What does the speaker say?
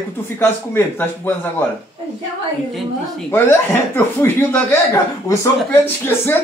Tu ficasse com medo, tá com quantos agora? 85. Pois é, tu fugiu da regra. O São Pedro esqueceu.